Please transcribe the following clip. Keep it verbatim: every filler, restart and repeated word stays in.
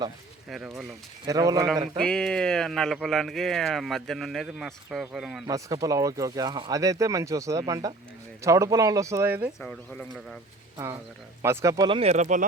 ఎర్ర పొలం. ఎర్ర పొలం. పొలంకి నల్ల పొలానికి మధ్యన ఉండేది మసక పొలం అంటారు. మసక పొలం, ఓకే ఓకే. ఆహా. అదైతే మంచిగా వస్తుందా పంట? చౌడు పొలంలో వస్తుందా ఇది? చౌడు పొలంలో రాదు. ఆ. మసక పొలం, ఎర్ర పొలం.